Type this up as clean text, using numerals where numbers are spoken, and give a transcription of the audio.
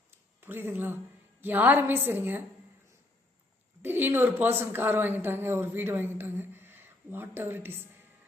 புரியுதுங்களா? யாருமே சரிங்க, திடீர்னு ஒரு பர்சன் கார் வாங்கிட்டாங்க, ஒரு வீடு வாங்கிட்டாங்க, what ever it is.